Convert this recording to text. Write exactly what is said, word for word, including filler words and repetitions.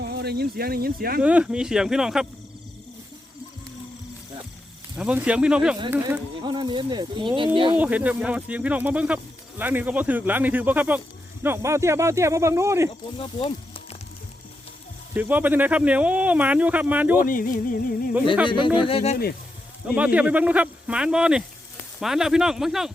ได้ยินเสียงได้ยินเสียง เออมีเสียงพี่น้องครับ เอาเบิ่งเสียงพี่น้องพี่น้อง เอานั่นเห็นเนี่ย โอ้เห็นแต่เสียงพี่น้องมาเบิ่งครับหลังนี้ก็บ่ถือหลังนี้ถือบ่ครับพี่น้องบ้าวเตี้ยบ้าวเตี้ยมาเบิ่งดูนี่ ครับผมครับผม ถือว่าเป็นจังไดครับเนี่ยโอ้หมานอยู่ครับหมานอยู่ นี่นี่นี่นี่นี่ เบิ่งดูครับเบิ่งดู นี่ เอาบ้าวเตี้ยไปเบิ่งดูครับหมานบ่นี่หมานแล้วพี่น้องมาพี่น้อง